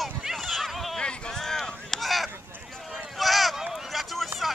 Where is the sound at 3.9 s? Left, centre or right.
Centre.